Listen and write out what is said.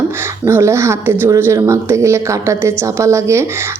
নাহলে হাতে জোরে জোরে মাখতে গেলে কাটাতে চাপা লাগে।